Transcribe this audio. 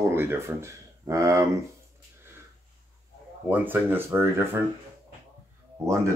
Totally different. One thing that's very different, London.